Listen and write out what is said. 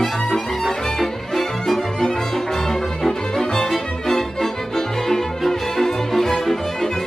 (no speech)